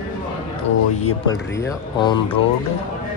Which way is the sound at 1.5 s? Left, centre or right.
Centre.